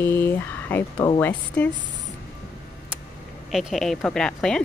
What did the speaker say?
Hypoestes, aka polka dot plant.